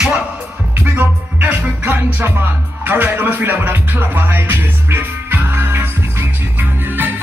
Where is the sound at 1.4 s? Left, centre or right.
Right.